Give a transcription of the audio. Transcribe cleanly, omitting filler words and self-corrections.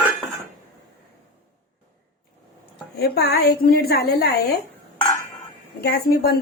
हे पहा, 1 मिनिट झालेला आहे. गॅस मी बंद.